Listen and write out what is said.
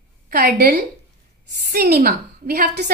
Cuddle, cinema. We have to